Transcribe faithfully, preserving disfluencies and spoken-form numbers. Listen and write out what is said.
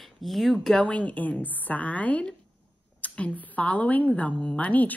You going inside and following the money